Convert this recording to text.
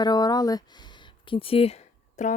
Переорали в кінці.